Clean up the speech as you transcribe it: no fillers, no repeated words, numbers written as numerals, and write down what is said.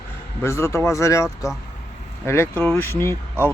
Бездротова зарядка, електроручник.